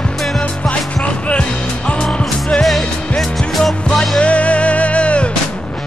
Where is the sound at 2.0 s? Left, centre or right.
Centre.